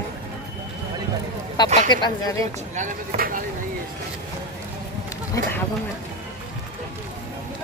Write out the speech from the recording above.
पापा के पास जा रहे हैं। भागो मत।